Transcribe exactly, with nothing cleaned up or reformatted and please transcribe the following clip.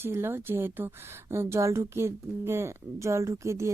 যেহেতু জল ঢুকিয়ে জল ঢুকিয়ে দিয়ে।